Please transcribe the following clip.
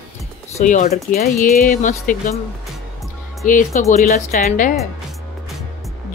सो ये ऑर्डर किया है, ये मस्त एकदम, ये इसका गोरिल्ला स्टैंड है।